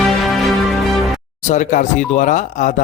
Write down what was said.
સરકારશ્રી દ્વારા આધાર.